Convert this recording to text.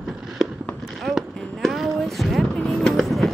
Oh, and now it's happening over there.